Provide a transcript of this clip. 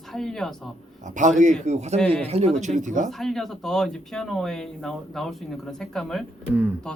살려서 아, 바흐의 그 화성적인 살려고 네, 화성적인 주르티가 그걸 살려서 더 이제 피아노에 나올 수 있는 그런 색감을 더.